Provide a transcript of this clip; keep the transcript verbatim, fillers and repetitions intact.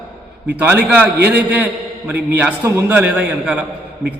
మీ తాలూకా ఏదైతే మరి మీ హస్తం ఉందా లేదా వెనకాల మీకు.